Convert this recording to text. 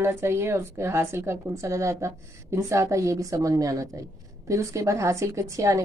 चाहिए और उसके हासिल का कौन सा आता, हिंसा आता, ये भी समझ में आना चाहिए। फिर उसके बाद हासिल के 6 आने।